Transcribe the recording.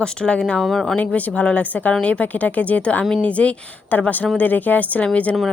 কষ্ট লাগে না, আমার অনেক বেশি ভালো লাগছে। কারণ এই পাখিটাকে যেহেতু আমি নিজেই তার বাসার মধ্যে রেখে আসছিলাম, এই জন্য মনে।